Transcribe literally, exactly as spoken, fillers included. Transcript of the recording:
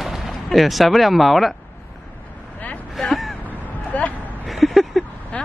哎呀，甩不了毛了。来，走，走。啊。